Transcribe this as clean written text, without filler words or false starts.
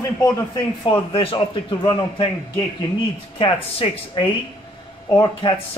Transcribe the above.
Important thing for this optic to run on 10 gig, you need Cat6a or Cat